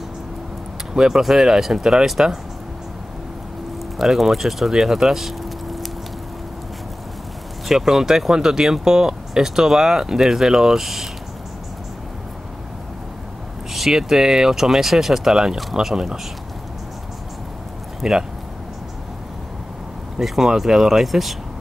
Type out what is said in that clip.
Voy a proceder a desenterrar esta, ¿vale? Como he hecho estos días atrás. Si os preguntáis cuánto tiempo, esto va desde los 7-8 meses hasta el año, más o menos. Mirad. ¿Veis cómo ha creado raíces?